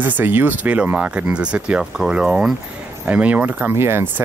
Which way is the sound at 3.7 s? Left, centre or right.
Right.